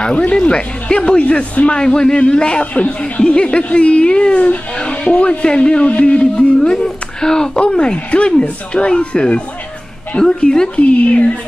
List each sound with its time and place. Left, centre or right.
0.1 s speech: left